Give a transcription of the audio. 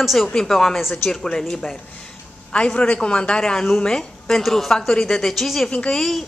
Să-i oprim pe oameni să circule liber. Ai vreo recomandare anume pentru factorii de decizie, fiindcă ei